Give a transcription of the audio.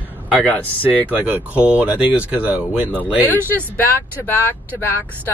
I got sick, like a cold. I think it was because I went in the lake. It was just back to back to back stuff.